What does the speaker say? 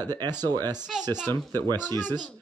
The SOS system that Wes uses.